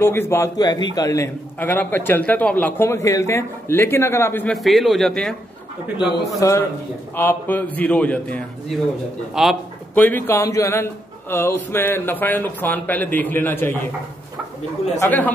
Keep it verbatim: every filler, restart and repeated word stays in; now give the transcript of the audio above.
लोग इस बात को एग्री कर लें, अगर आपका चलता है तो आप लाखों में खेलते हैं, लेकिन अगर आप इसमें फेल हो जाते हैं तो, तो फिर तो सर आप जीरो हो जाते हैं, जीरो हो जाते हैं। आप कोई भी काम जो है ना उसमें नफा या नुकसान पहले देख लेना चाहिए। बिल्कुल। अगर हम।